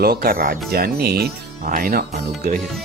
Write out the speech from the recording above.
లోక రాజ్యాన్ని ఆయన అనుగ్రహిస్తారు.